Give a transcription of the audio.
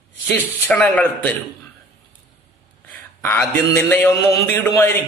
ശിക്ഷണങ്ങൾ തരും. ആദ്യം നിന്നെ ഒന്ന് ഉന്തിയിടുമായിരിക്കും.